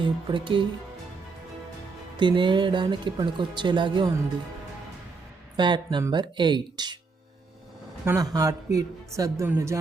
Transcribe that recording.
ఇప్పటికీ తినేయడానికి పనికొచ్చేలాగే ఉంది. Fact number 8. మన హార్ట్ బీట్ శబ్దం.